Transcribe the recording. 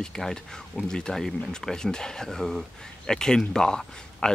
Um sich da eben entsprechend erkennbar.